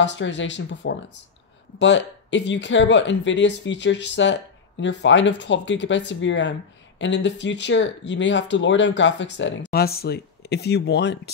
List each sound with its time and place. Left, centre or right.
0.0 s speech: left